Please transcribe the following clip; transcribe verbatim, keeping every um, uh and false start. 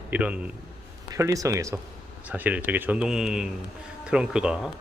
이런 편리성에서 사실 저게 전동 트렁크가.